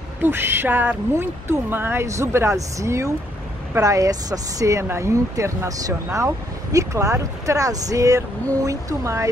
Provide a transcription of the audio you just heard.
Puxar muito mais o Brasil para essa cena internacional e, claro, trazer muito mais.